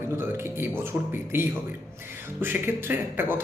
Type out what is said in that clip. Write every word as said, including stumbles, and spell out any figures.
কিন্তু তাদেরকে এই বছর পেতেই হবে। তো সেক্ষেত্রে একটা কথা।